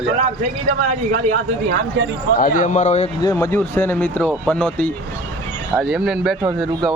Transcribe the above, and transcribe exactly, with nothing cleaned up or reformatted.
કલાક થઈ ગઈ તમારી ગાડી હાથ સુધી આમ ક્યારે? આજે અમારો એક જે મજૂર છે ને મિત્રો, પનોતી, આજે એમને ને બેઠો છે રૂગા.